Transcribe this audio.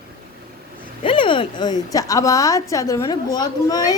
ওই আবার চাদর, মানে বদমাই।